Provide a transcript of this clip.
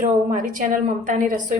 મારી ચેનલ મમતાની રસોઈ.